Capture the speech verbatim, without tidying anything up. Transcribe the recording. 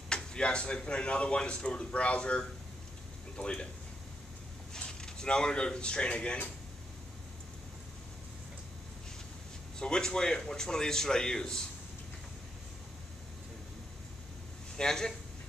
If you accidentally put another one, just go to the browser and delete it. So now I'm gonna go to constraint again. So which way, which one of these should I use? Tangent?